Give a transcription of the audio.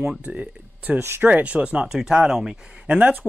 Want to stretch so it's not too tight on me. And that's